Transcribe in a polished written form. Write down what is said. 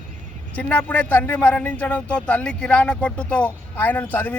చిన్నప్పుడే తండ్రి మరణించడంతో తల్లి కిరాణా కొట్టుతో ఆయనను చదివి.